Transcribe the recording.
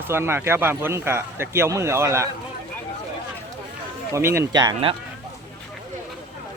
ส่วนมากแถวบ้านผมก็จะเกี่ยวมือเอาละ ว่ามีเงินจ้างนะ